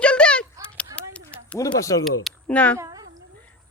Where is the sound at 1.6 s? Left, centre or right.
Left.